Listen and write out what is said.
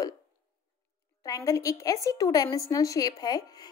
Triangle एक ऐसी two dimensional shape है।